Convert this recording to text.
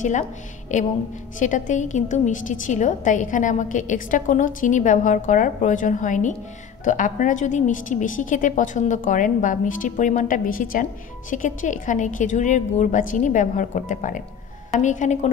ছিলাম এবং সেটাতেই কিন্তু মিষ্টি ছিল, তাই এখানে আমাকে এক্সট্রা কোনো চিনি ব্যবহার করার প্রয়োজন হয়নি। তো আপনারা যদি মিষ্টি বেশি খেতে পছন্দ করেন বা মিষ্টির পরিমাণটা বেশি চান, সেক্ষেত্রে এখানে খেজুরের গুড় বা চিনি ব্যবহার করতে পারেন। আমি এখানে কোনো